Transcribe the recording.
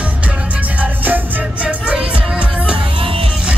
초록빛의 얼음 drip drip drip freeze.